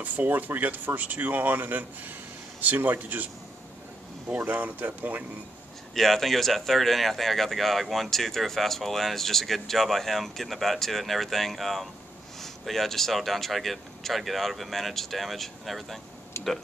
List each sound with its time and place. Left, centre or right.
0.0 s speech: right
4.4 s speech: right
5.9 s speech: centre
16.3 s a sound: left